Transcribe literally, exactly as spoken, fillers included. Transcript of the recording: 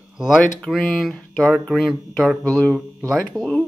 Light green, dark green, dark blue, light blue.